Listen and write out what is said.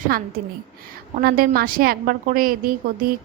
শান্তি নেই। ওনাদের মাসে একবার করে এদিক ওদিক।